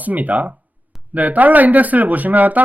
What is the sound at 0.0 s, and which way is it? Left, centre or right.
Speech, right.